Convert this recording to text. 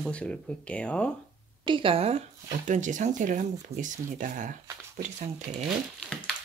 모습을 볼게요. 뿌리가 어떤지 상태를 한번 보겠습니다. 뿌리 상태.